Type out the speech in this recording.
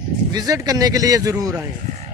Visit करने के लिए ज़रूर आएँ।